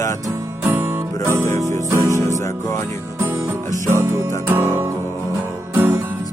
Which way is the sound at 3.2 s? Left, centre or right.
Right.